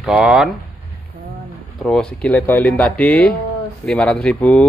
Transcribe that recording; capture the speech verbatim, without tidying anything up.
Kon. Terus iki Letoilin tadi lima ratus ribu.